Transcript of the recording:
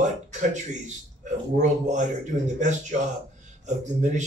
What countries worldwide are doing the best job of diminishing